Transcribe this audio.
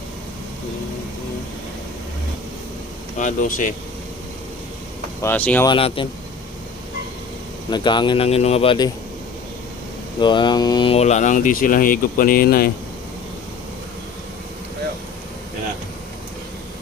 Mga 12. Pasingawan natin. Nagkahangin-hangin mga buddy. Gawa ng wala nang diesel ang higop kanina eh. Yan.